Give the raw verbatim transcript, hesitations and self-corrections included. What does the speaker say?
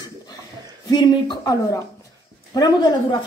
Firmi il... Allora, parliamo della durata.